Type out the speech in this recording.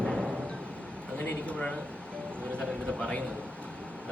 അങ്ങനെ ഇരിക്കുമ്പോഴാണ് സൂര്യ സാർ എന്റെ അടുത്ത് പറയുന്നത്.